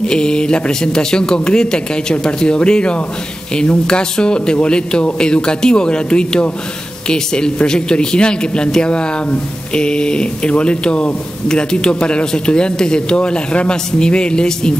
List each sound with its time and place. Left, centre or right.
0.0 s speech: centre